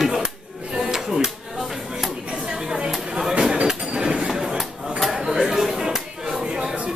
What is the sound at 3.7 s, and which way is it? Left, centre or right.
Train, right.